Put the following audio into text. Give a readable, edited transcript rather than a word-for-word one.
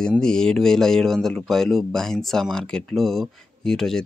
7,700 రూపాయలు భైంసా మార్కెట్లో ఈరోజు.